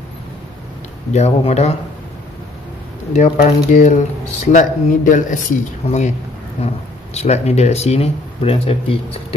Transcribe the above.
Jarum ada. Dia panggil slide needle AC, orang panggil. Slide needle AC ni brand safety.